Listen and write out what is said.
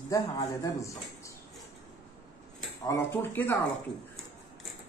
ده على ده بالظبط، على طول كده، على طول.